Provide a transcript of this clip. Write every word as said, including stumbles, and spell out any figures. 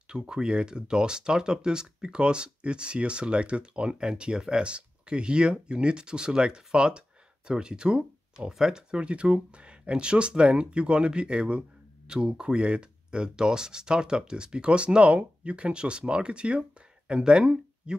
to create a DOS startup disk because it's here selected on N T F S. Okay, here you need to select FAT thirty-two or FAT thirty-two, and just then you're gonna be able to create a DOS startup disk, because now you can just mark it here and then you